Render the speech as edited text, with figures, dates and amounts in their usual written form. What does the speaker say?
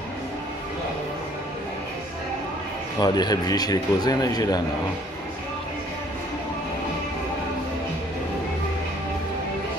اللي يحب يجي يشري كوزينة يجي لهنا.